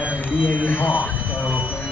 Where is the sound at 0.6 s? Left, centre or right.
Left.